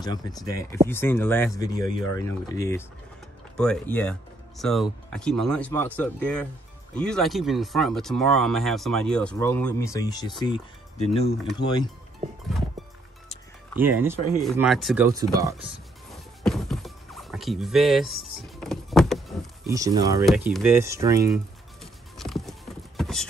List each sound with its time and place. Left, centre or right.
0.0 s speech: centre
13.7 s speech: centre
14.4 s music: centre
19.7 s speech: centre
22.1 s clip-clop: centre